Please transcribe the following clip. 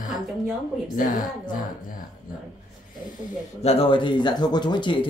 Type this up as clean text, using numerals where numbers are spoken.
Thành trong nhóm của hiệp sĩ đó, rồi. Để cô về cô Dạ rồi thì dạ thưa cô chú anh chị.